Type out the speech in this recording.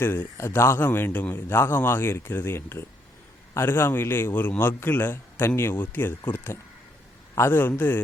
தாகம் வேண்டும், தாகமாக இருக்கிறது என்று. அருகாமையிலே ஒரு மக்கில் தண்ணியை ஊற்றி அது கொடுத்தேன். அது வந்து.